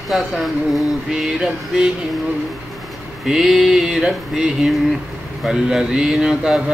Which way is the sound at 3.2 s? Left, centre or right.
Centre.